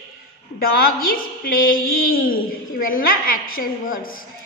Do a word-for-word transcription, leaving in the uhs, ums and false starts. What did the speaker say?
Dog is playing. ಇವೆಲ್ಲ action words.